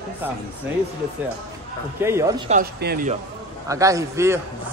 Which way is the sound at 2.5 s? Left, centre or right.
Right.